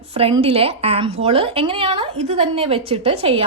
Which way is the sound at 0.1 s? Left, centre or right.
Centre.